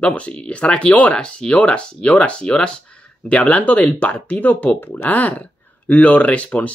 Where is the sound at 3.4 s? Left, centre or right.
Left.